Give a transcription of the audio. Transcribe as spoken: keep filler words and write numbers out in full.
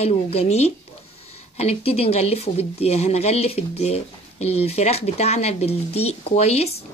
حلو وجميل. هنبتدي نغلفه بالد... هنغلف الد... الفراخ بتاعنا بالدقيق كويس.